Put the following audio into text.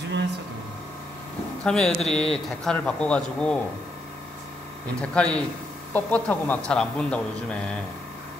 했어도. 타미야 애들이 데칼을 바꿔가지고 이 데칼이 뻣뻣하고 막 잘 안 붙는다고 요즘에.